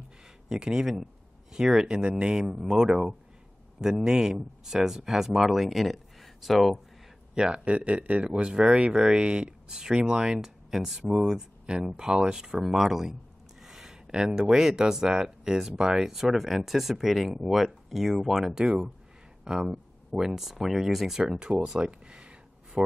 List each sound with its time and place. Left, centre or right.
0.5 s speech: centre
7.3 s speech: centre
21.2 s a sound: centre